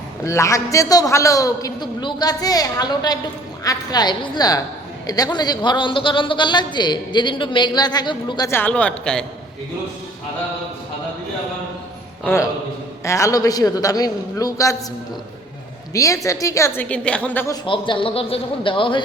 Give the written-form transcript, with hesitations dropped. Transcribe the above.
লাগছে তো ভালো, কিন্তু ব্লু কাছে আলোটা একটু আটকায়, বুঝলা? দেখো না যে ঘর অন্ধকার অন্ধকার লাগছে, যেদিন একটু মেঘলা থাকবে ব্লু কাছে আলো আটকায়। এগুলো সাদা সাদা দিলে আবার হ্যাঁ, আলো বেশি হতো। তো আমি ব্লু কাচ দিয়েছে ঠিক আছে, কিন্তু এখন দেখো সব জানলা দরজা যখন দেওয়া হয়ে।